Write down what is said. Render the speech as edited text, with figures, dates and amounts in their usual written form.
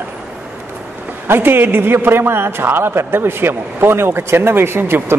అయితే దివ్య ప్రేమ చాలా పెద్ద విషయము. పోనీ ఒక చిన్న విషయం చెప్తున్నా.